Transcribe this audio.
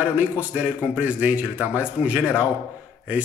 Eu nem considero ele como presidente, ele está mais para um general. É.